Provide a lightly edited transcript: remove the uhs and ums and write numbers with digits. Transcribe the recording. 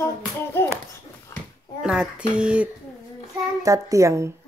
หน้าที่จัดเตียง